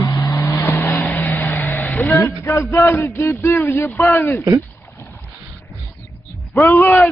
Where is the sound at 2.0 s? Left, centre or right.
Left.